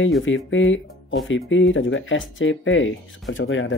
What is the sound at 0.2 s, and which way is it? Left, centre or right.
Speech, left.